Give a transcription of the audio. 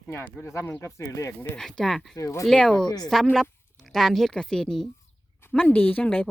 ยากอยู่เด้ซ้ำมันกับซื้อเลขเด้ จ้า ซื้อว่า แล้วสำหรับการเฮ็ดเกษตรนี่มันดีจังได